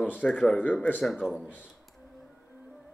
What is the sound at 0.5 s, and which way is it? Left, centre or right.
Speech, left.